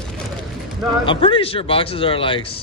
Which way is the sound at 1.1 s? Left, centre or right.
Centre.